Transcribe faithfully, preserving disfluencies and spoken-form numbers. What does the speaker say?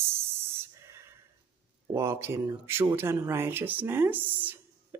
Walk in truth and righteousness.